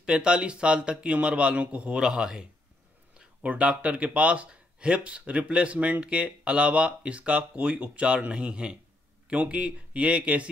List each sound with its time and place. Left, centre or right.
0.0 s speech: centre
3.4 s speech: right